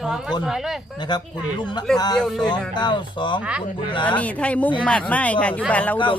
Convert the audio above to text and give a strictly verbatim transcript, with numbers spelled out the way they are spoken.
มงคลนะครับ คุณลุงนภาสองเก้าสองคุณบุญหลา อันนี้ไทยมุ่งมากมายค่ะอยู่บ้านเราอุดม